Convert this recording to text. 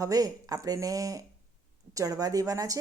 હવે આપણે એને ચડવા દેવાના છે.